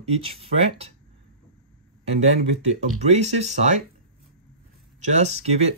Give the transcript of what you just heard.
Each fret, and then with the abrasive side, just give it